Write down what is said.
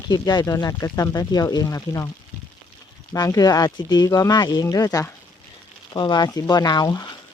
คลิปใหญ่โดนัทก็ซ้ำไปเที่ยวเองนะพี่น้อง บางเทื่ออาจสิดีก็มาเองเด้อจ้ะ เพราะว่าสิบ่หนาว